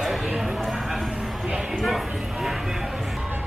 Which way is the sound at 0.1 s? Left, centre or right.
Centre.